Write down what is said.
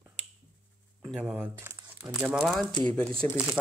Andiamo avanti. Andiamo avanti per il semplice fatto.